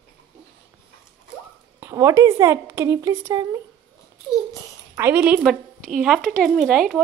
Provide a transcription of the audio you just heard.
What is that? Can you please tell me? Eat. I will eat, but you have to tell me, right? What?